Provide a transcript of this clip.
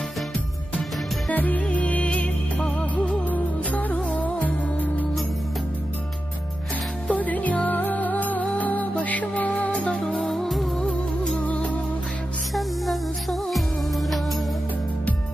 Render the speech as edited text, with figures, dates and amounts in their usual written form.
Gözlerim ahuzar oldu. Bu dünya başıma dar oldu senden sonra.